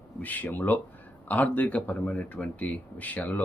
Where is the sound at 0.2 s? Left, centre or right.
Left.